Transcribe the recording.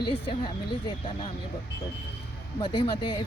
फॅमिलीजच्या families येताना आम्ही बघतो. मध्ये मध्ये.